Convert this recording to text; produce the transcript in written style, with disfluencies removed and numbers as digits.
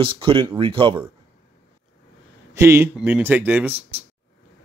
Couldn't recover. He, meaning Tank Davis,